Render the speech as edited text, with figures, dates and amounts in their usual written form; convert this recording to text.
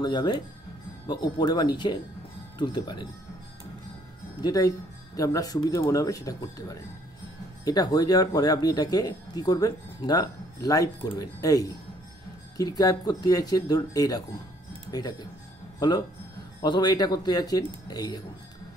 যাবে বা ওপরে বা নিচে তুলতে পারেন, যেটাই আপনার সুবিধা মনে হবে সেটা করতে পারেন। এটা হয়ে যাওয়ার পরে আপনি এটাকে কী করবেন না লাইভ করবেন। এই কী লাইভ করতে যাচ্ছেন, ধরুন এইরকম এটাকে হলো, অথবা এটা করতে যাচ্ছেন এইরকম।